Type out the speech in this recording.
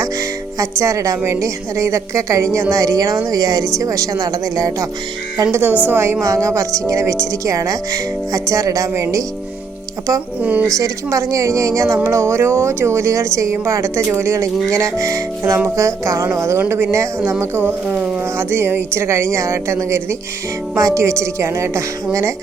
അച്ചാറിടാൻ വേണ്ടി. അന്നേരം ഇതൊക്കെ കഴിഞ്ഞൊന്ന് അരിയണമെന്ന് വിചാരിച്ച്, പക്ഷേ നടന്നില്ല കേട്ടോ. 2 ദിവസമായി മാങ്ങ പറിച്ചിങ്ങനെ വെച്ചിരിക്കുകയാണ് അച്ചാറിടാൻ വേണ്ടി. അപ്പം ശരിക്കും പറഞ്ഞു കഴിഞ്ഞാൽ നമ്മൾ ഓരോ ജോലികൾ ചെയ്യുമ്പോൾ അടുത്ത ജോലികൾ ഇങ്ങനെ നമുക്ക് കാണും. അതുകൊണ്ട് പിന്നെ നമുക്ക് അത് ഇച്ചിരി കഴിഞ്ഞാകട്ടെ എന്ന് കരുതി മാറ്റി വെച്ചിരിക്കുകയാണ് കേട്ടോ. അങ്ങനെ.